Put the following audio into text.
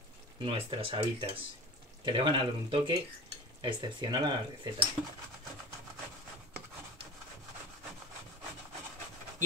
Nuestras habitas, que le van a dar un toque excepcional a la receta. Y